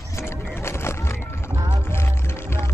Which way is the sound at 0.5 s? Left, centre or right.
Left.